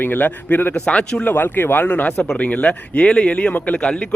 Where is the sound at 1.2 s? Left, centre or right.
Left.